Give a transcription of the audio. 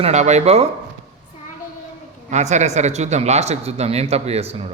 వైభవ్? సరే సరే చూద్దాం, లాస్ట్కి చూద్దాం ఏం తప్పు చేస్తున్నాడు.